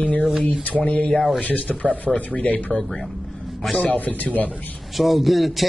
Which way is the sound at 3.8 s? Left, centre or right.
Left.